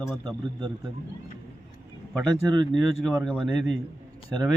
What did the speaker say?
అంత అభివృద్ధి జరుగుతుంది. పటాన్చెరు నియోజకవర్గం అనేది.